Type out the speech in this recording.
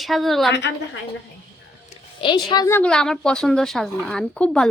সাজনাগুলো এই সাজনাগুলো আমার পছন্দ সাজনা, আমি খুব ভালো।